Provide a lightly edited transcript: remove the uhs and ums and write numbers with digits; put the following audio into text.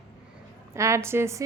Add చేసి.